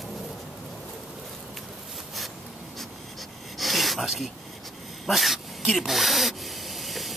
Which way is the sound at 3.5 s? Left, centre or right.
Centre.